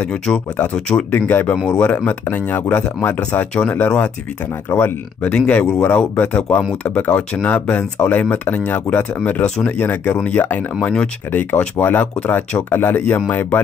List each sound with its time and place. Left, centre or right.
0.1 s speech: centre
1.3 s speech: left
4.6 s speech: left
5.2 s speech: left
11.7 s speech: left